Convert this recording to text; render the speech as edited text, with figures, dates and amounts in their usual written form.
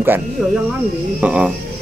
Bukan? Iya, yang ambil.